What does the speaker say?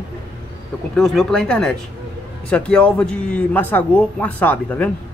Eu comprei os meus pela internet. Isso aqui é ova de massagô com wasabi, tá vendo?